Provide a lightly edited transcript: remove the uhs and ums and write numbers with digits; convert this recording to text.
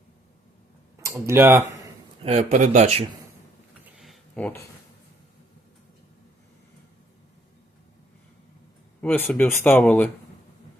Для передачі. От. Ви собі вставили.